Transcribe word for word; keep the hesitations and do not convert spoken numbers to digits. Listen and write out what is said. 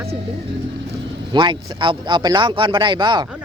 ห่วยเอาเอาไปลองก่อนบ่ได้บ่ เอา